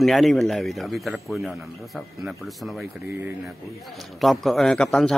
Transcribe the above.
न्याय नहीं मिल रहा है अभी तक? अभी तक कोई न्याय नहीं मिला साहब, न पुलिस सुनवाई करी न कोई। तो आप कप्तान साहब।